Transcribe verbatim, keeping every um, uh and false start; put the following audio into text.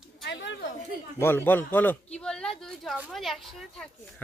আমি বলবো। বল বল বলো। কি বললা? দুই যমজ একসাথে থাকে।